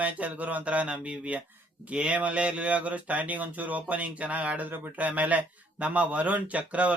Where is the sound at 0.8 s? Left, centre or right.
Right.